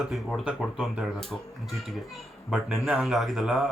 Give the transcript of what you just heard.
ಹೊಡೆತ ಕೊಡ್ತು ಅಂತ ಹೇಳಬೇಕು ಜಿಟಿಗೆ. ಬಟ್ ನಿನ್ನೆ ಹಂಗಾಗಿದಲ್ಲ.